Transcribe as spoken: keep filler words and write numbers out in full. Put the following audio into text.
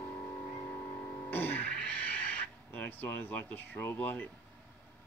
The next one is like the strobe light.